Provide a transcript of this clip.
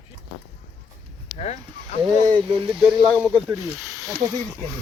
এই লল্লির দড়ি লাগা মুখে তুই কত।